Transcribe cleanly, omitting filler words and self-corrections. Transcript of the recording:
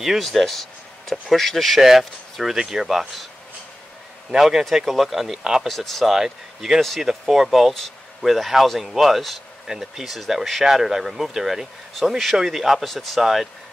Use this to push the shaft through the gearbox. Now we're going to take a look on the opposite side. You're going to see the four bolts where the housing was and the pieces that were shattered I removed already. So let me show you the opposite side.